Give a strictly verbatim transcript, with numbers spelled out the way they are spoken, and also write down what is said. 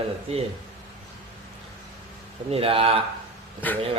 นั่นที่ ทำนี่ล่ะสิไปยัง